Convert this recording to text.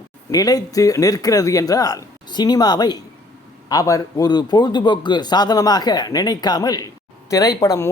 நிலைத்து நிற்கிறது என்றால், சினிமாவை அவர் ஒரு பொழுதுபோக்கு சாதனமாக நினைக்காமல் திரைப்படம்.